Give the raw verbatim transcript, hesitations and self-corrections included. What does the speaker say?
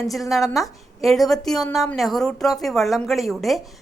അഞ്ചിൽ നടന്ന എഴുപത്തിയൊന്നാം നെഹ്റു ട്രോഫി വള്ളംകളിയുടെ.